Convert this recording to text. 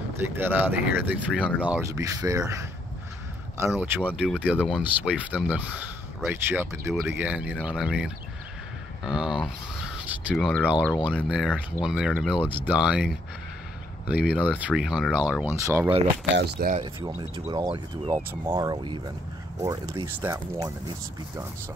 Take that out of here. I think $300 would be fair. I don't know what you want to do with the other ones. Wait for them to write you up and do it again. You know what I mean? It's a $200 one in there. One there in the middle. It's dying. I think it'd be another $300 one. So I'll write it up as that. If you want me to do it all, I could do it all tomorrow even. Or at least that one that needs to be done. So.